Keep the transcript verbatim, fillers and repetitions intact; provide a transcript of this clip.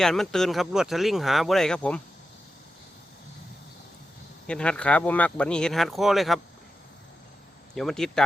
ย่านมันตื่นครับลวดสลิงหาบ่ได้ครับผม เฮ็ดหัดขาบ่มักบัดนี้เฮ็ดหัดคอเลยครับ เดี๋ยวมันติดตาม